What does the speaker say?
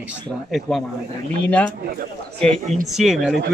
Maestra e tua madre Lina, che insieme alle tue